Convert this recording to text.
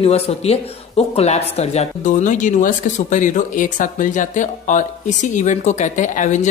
Universe होती है वो कोलैप्स कर जाती है। दोनों यूनिवर्स के सुपर हीरो एक साथ मिल जाते हैं और इसी इवेंट को कहते हैं एवेंजर।